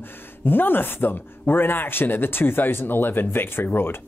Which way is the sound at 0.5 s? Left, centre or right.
Left.